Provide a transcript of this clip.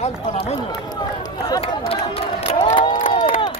Panameño.